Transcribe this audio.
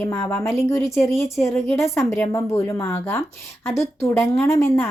ആവാം, അല്ലെങ്കിൽ ഒരു ചെറിയ ചെറുകിട സംരംഭം പോലും ആകാം. അത് തുടങ്ങണമെന്ന്.